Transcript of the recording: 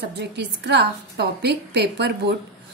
Subject is craft, topic paper boat.